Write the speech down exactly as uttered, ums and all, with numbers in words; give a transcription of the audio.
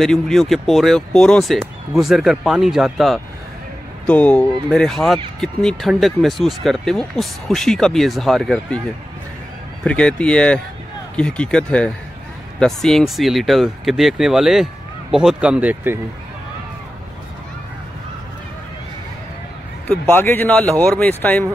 मेरी उंगलियों के पोरे पोरों से गुजर कर पानी जाता तो मेरे हाथ कितनी ठंडक महसूस करते। वो उस खुशी का भी इजहार करती है। फिर कहती है कि हकीकत है, the seeing C little, कि देखने वाले बहुत कम देखते हैं। तो बागे जिन्ना लाहौर में इस टाइम।